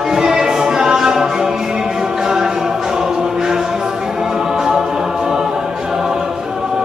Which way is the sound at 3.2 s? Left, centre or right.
Centre.